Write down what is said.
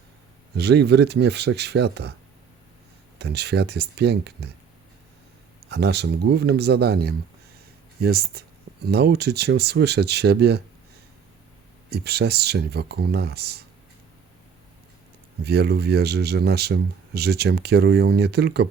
Żyj w rytmie wszechświata. Ten świat jest piękny, a naszym głównym zadaniem jest nauczyć się słyszeć siebie i przestrzeń wokół nas. Wielu wierzy, że naszym życiem kierują nie tylko